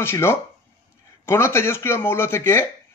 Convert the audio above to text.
ছিল, কোন তেজস্ক্রিয় মৌল থেকে।